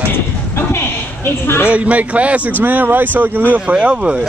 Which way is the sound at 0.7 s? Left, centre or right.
Left.